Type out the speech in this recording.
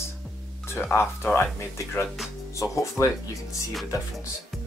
To after I made the grid. So hopefully you can see the difference.